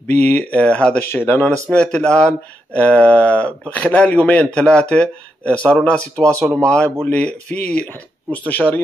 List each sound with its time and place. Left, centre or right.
0.0 s speech: left
1.1 s speech: left
1.7 s speech: centre